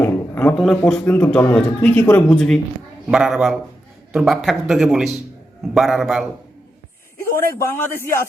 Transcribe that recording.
হলো? আমার তো মনে হয় পরশু দিন তোর জন্ম হয়েছে, তুই কি করে বুঝবি? বাড়ার বাল, তোর বাপ ঠাকুরদাকে বলিস বাড়ার বাল। কিন্তু অনেক বাংলাদেশি আছে।